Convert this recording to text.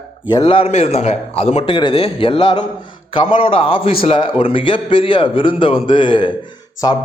எல்லாருமே இருந்தாங்க. அது மட்டும் கிடையாது, எல்லாரும் கமலோட ஆஃபீஸில் ஒரு மிகப்பெரிய விருந்தை வந்து சாப்பிட்டு.